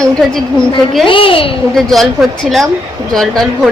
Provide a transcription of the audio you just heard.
উঠেছি ঘুম থেকে, উঠে জল ভরছিলাম, জল টল।